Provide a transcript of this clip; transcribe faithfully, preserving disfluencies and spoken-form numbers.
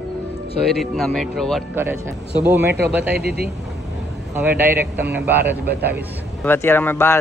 સો એ રીતના metro work કરે છે. સો બહુ મેટ્રો બતાવી દીધી, હવે ડાયરેક્ટ તમને બહાર જ બતાવીશ. હવે અત્યારે અમે બહાર.